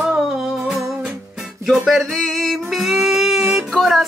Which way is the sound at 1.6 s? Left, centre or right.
Centre.